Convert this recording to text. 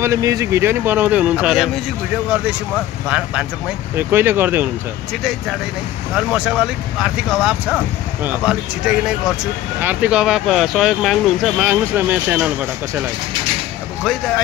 तपाईँले music video नि बनाउँदै हुनुहुन्छ अरे? यहाँ म्युजिक भिडियो गर्दैछु म भान्चोकमै। ए, कहिले गर्दै हुनुहुन्छ? छिटै चाँडै नै। अहिले मसँग अलिक आर्थिक अभाव छ, अब अलिक छिटै नै गर्छु। आर्थिक अभाव सहयोग माग्नुहुन्छ, माग्नुहोस् न मेरो च्यानलबाट कसैलाई। अब खोइ त।